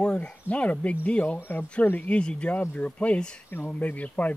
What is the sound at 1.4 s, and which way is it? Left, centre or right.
Speech, left.